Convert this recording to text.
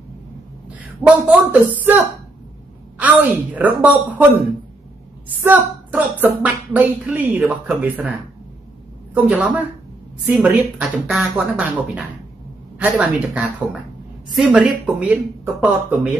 បងប្អូនទៅស៊ើបឲ្យរបបហ៊ុនស៊ើបទ្រព្យសម្បត្តិដីធ្លីរបស់ខឹមវាសនាកុំច្រឡំណាសៀមរាបអាចចំការគាត់ហ្នឹងបានមកពីណាហេតុបានមានចំការធំហ្នឹងសៀមរាបក៏មាន កពតក៏មាន។